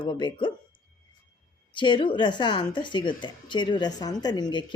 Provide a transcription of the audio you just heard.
ತಗೋಬೇಕು. ಚೆರು ರಸ ಅಂತ ಸಿಗುತ್ತೆ. ಚೆರು ರಸ ಅಂತ ನಿಮಗೆ.